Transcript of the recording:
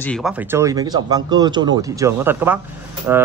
Gì các bác phải chơi mấy cái dòng vang cơ trôi nổi thị trường nó thật các bác.